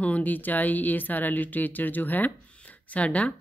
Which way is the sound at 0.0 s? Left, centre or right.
Left.